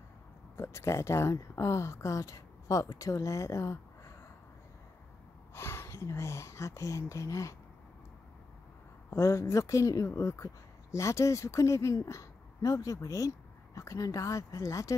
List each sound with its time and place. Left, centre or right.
0.6 s speech: left
5.5 s speech: left
9.1 s speech: left